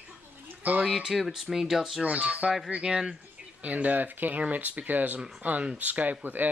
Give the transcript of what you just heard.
Hello YouTube, it's me, Delta0125 here again, and if you can't hear me, it's because I'm on Skype with